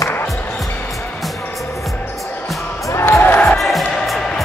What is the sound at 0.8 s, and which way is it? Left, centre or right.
Music, centre.